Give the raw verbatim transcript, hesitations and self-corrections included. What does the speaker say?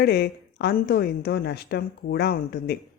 ఇక్కడే అంతో ఇంతో నష్టం కూడా ఉంటుంది.